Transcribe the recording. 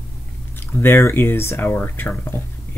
There is our terminal.